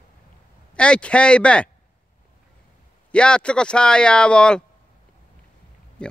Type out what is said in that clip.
Egy helybe! Játszok a szájával!